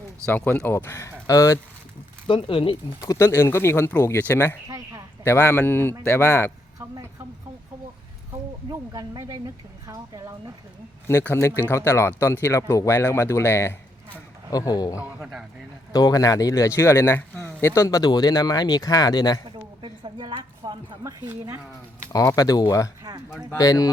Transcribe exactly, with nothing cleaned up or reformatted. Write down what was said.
สองคนโอบ เออต้นอื่นนี่ต้นอื่นก็มีคนปลูกอยู่ใช่ไหม ใช่ค่ะ แต่ว่ามันแต่ว่า เขาไม่เขาเขาเขาเขายุ่งกันไม่ได้นึกถึงเขาแต่เรานึกถึง นึกคำนึกถึงเขาตลอดต้นที่เราปลูกไว้แล้วมาดูแล โอ้โห โตขนาดนี้นะ โตขนาดนี้เหลือเชื่อเลยนะนี่ต้นประดู่ด้วยนะไม้มีค่าด้วยนะ ประดูเป็นสัญลักษณ์ความสามัคคีนะ อ๋อประดู่เหรอ ค่ะ เป็น